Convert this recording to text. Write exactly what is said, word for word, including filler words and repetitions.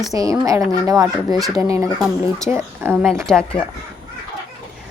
Same ഇളനീരിന്റെ water ഉപയോഗിച്ചിട്ട് തന്നെയാണ് ഇത് കംപ്ലീറ്റ് മെൽറ്റാക്കുക.